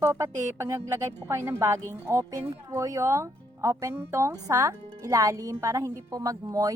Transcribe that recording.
Po pati, pag naglagay po kayo ng baging, open po yung open tong sa ilalim para hindi po mag-moist.